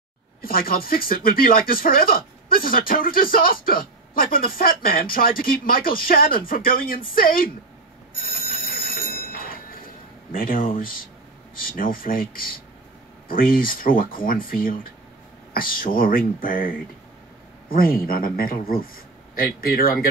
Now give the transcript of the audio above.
If I can't fix it, we'll be like this forever. This is a total disaster. Like when the fat man tried to keep Michael Shannon from going insane. Meadows, snowflakes, breeze through a cornfield, a soaring bird, rain on a metal roof. Hey, Peter, I'm gonna.